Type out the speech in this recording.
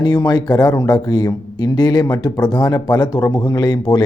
അദാനിയുമായി കരാറുണ്ടാക്കുകയും ഇന്ത്യയിലെ മറ്റ് പ്രധാന പല തുറമുഖങ്ങളെയും പോലെ.